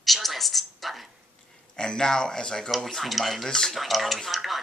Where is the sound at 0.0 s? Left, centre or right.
Centre.